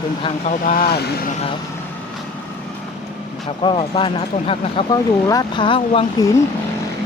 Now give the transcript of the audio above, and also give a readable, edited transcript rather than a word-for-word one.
เป็นทางเข้าบ้านนะครับ ก็บ้านน้าต้นฮักนะครับ ก็อยู่ลาดพร้าววังหิน